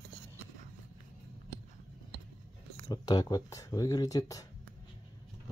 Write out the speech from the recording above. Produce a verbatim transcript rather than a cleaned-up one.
Вот так вот выглядит.